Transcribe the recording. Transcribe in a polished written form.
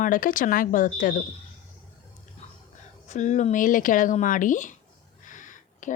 ಮಾಡೋಕ್ಕೆ ಚೆನ್ನಾಗಿ ಬರುತ್ತೆ ಅದು. ಫುಲ್ಲು ಮೇಲೆ ಕೆಳಗೆ ಮಾಡಿ.